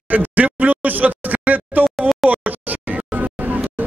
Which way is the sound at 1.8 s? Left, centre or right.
Centre.